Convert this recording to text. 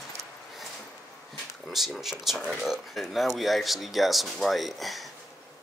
Let me see, I'm trying to turn it up. And now we actually got some light.